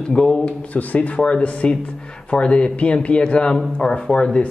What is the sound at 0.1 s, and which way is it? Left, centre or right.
Speech, centre.